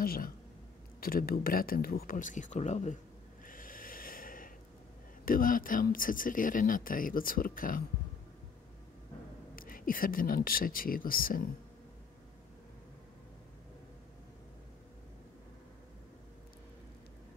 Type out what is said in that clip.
Który był bratem dwóch polskich królowych. Była tam Cecylia Renata, jego córka, i Ferdynand III, jego syn.